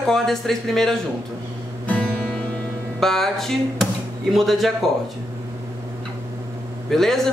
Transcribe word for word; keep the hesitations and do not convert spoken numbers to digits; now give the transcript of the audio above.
Corda e as três primeiras junto. Bate e muda de acorde. Beleza?